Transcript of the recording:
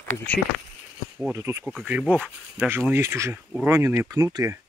Изучить. Вот, и тут сколько грибов. Даже вон есть уже уроненные, пнутые.